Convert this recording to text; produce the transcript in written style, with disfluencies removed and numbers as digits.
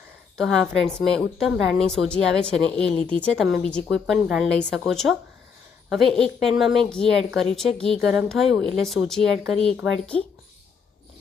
તો હા ફ્રેન્ડ્સ, મેં ઉત્તમ બ્રાન્ડની સોજી આવે છે ને એ લીધી છે. તમે બીજી કોઈ પણ બ્રાન્ડ લઈ શકો છો. હવે એક પેનમાં મેં ઘી એડ કર્યું છે. ઘી ગરમ થયું એટલે સોજી એડ કરી એક વાડકી.